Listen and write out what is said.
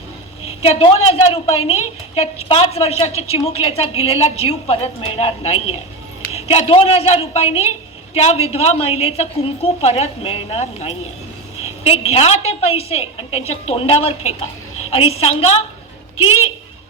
त्या 2000 रुपयांनी त्या 5 वर्षाच्या चिमुकल्याचा गेलेला जीव परत मिळणार नाहीये. त्या 2000 रुपयांनी त्या विधवा महिलेचं कुंकू परत मिळणार नाहीये. ते घ्या ते पैसे आणि त्यांच्या तोंडावर फेका आणि सांगा की.